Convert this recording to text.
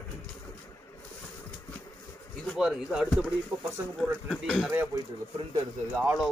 இது பாருங்க, இது அடுத்தபடி இப்போ பசங்க போடுற ட்ரெண்டிங் நிறையா போயிட்டு இருக்கு. பிரிண்டட் சார், இது ஆல்.